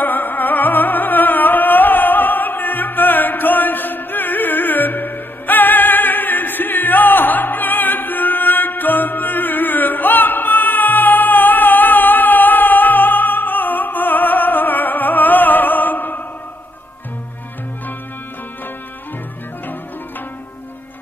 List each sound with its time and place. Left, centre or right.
0.0 s music: left